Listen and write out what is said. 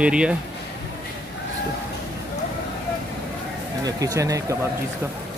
Area है, kitchen है कबाब जीज का।